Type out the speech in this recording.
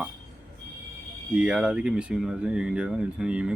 ఈ ఏడాదికి miss universe ఇండియాగా నిలిచిన ఈమె.